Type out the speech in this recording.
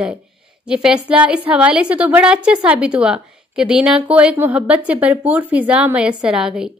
ये फैसला इस हवाले से तो बड़ा अच्छा साबित हुआ कि दीना को एक मोहब्बत से भरपूर फिजा मयस्सर आ गई।